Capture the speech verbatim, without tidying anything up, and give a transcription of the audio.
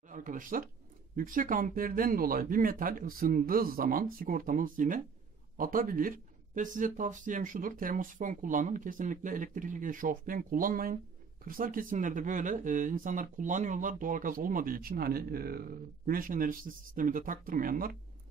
Arkadaşlar, yüksek amperden dolayı bir metal ısındığı zaman sigortamız yine atabilir. Ve size tavsiyem şudur: termosifon kullanın. Kesinlikle elektrikli eşofman kullanmayın. Kırsal kesimlerde böyle e, insanlar kullanıyorlar doğalgaz olmadığı için, hani e, güneş enerjisi sistemi de taktırmayanlar.